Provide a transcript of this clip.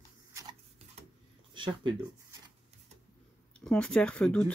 Sharpedo. Conserve douteux.